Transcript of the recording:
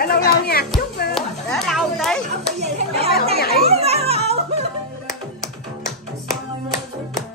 Lâu lâu nhạc chút để lâu tí. Nhảy.